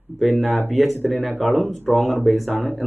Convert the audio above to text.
പിന്നെ pH 3നേക്കാളും stronger base ആണ്.